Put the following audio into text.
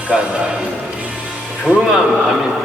약간 그 조용한 밤일.